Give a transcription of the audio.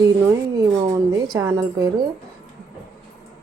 ఏమో ఉంది ఛానల్ పేరు.